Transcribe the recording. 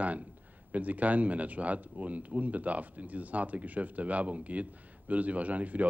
Keinen. Wenn sie keinen Manager hat und unbedarft in dieses harte Geschäft der Werbung geht, würde sie wahrscheinlich für die